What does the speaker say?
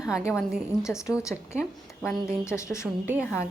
ಹಾಗೆ 1 ಇಂಚಷ್ಟು ಚಕ್ಕೆ, 1 ಇಂಚಷ್ಟು ಶುಂಠಿ, ಹಾಗೆ.